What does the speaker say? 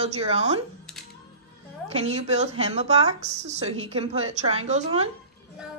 Build your own? Can you build him a box so he can put triangles on? No.